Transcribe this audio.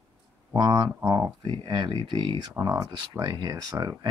one of the LEDs on our display here. So